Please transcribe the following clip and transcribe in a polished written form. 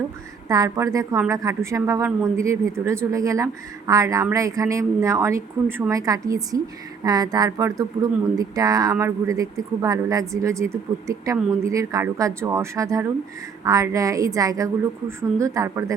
তারপর দেখো আমরা খাটুশ্যাম বাবার মন্দিরের ভেতরে চলে গেলাম। আর আমরা এখানে অনেকক্ষণ সময় কাটিয়েছি। তারপর তো পুরো মন্দিরটা আমার ঘুরে দেখতে খুব ভালো লাগছিল, যেহেতু প্রত্যেকটা মন্দিরের কারুকার্য অসাধারণ আর এই জায়গাগুলো খুব সুন্দর। তারপর দেখো।